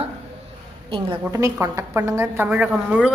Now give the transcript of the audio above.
எங்களை உடனே காண்டாக்ட் பண்ணுங்கள். தமிழகம் முழுவதும்.